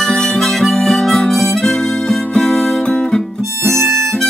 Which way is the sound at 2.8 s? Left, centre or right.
Left.